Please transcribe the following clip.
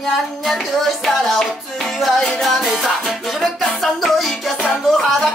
にゃんにゃんとしたらお釣りはいらねえさ。うじめかさんのいきゃさんの裸。